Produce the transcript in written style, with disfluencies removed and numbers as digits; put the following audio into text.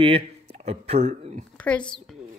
A